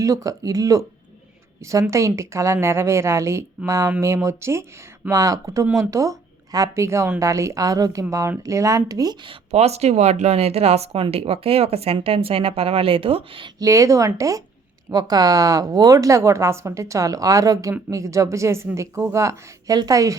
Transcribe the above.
ఇల్లు సొంత ఇంటి కల నెరవేరాలి, మేము వచ్చి మా కుటుంబంతో హ్యాపీగా ఉండాలి, ఆరోగ్యం బాగుండాలి, ఇలాంటివి పాజిటివ్ వర్డ్లో అనేది రాసుకోండి. ఒకే ఒక సెంటెన్స్ అయినా పర్వాలేదు, లేదు అంటే ఒక వర్డ్లో కూడా రాసుకుంటే చాలు. ఆరోగ్యం మీకు జబ్బు చేసింది ఎక్కువగా హెల్త్.